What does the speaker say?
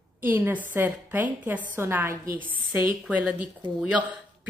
In Serpenti a Sonagli, sequel di Cujo,